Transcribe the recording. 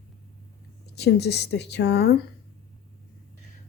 İkinci stəkan.